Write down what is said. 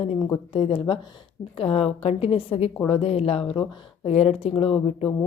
ನಿಮ್ಗೆ ಗೊತ್ತಿದೆ ಅಲ್ವಾ, ಕಂಟಿನ್ಯೂಸ್ ಆಗಿ ಕೊಡೋದೇ ಇಲ್ಲ ಅವರು. 2 ತಿಂಗಳು ಬಿಟ್ಟು.